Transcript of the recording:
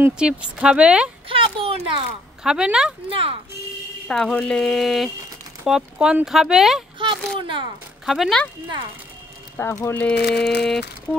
Chips খাবে? খাবো না। খাবে না? না। তাহলে পপকর্ন খাবে? খাবো না। খাবে না? না। তাহলে।